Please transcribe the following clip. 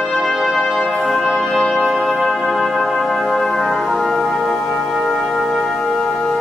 (no speech)